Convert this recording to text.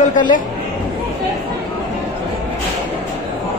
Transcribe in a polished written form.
कर ले।